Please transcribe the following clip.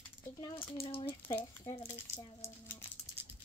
I don't know if it's gonna be sad or not.